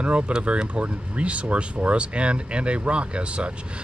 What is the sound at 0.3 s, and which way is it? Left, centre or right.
Speech, right.